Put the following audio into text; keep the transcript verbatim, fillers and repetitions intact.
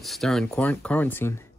It's during quarantine.